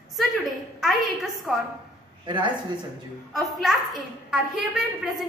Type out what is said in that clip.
So today, I, Ekas Kaur And I, Sunil Sanju of Class 8, are hereby representing.